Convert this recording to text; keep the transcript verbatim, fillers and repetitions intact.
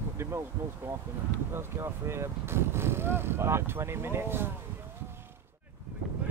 Did Mills, Mills go off, didn't it? Mills go off here about twenty minutes.